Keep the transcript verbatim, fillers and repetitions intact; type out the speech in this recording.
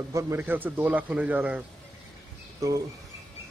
लगभग मेरे ख्याल से दो लाख होने जा रहा है। तो।